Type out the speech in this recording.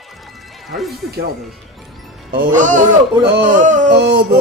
How did you get all those? Oh, oh, oh, oh, oh,